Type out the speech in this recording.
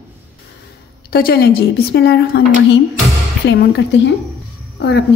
तो चलें जी, बिस्मिल्लाहिर्रहमानिर्रहीम, फ्लेम ऑन करते हैं और अपनी।